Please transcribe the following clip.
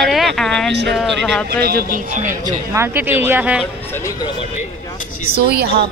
And वहाँ पर जो बीच में जो मार्केट एरिया है। सो यहाँ।